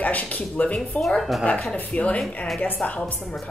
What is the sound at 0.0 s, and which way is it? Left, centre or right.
Speech, left.